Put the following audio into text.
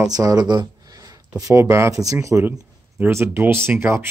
Outside of the full bath that's included. There is a dual sink option.